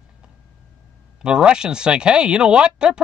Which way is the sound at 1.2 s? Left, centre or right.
Centre.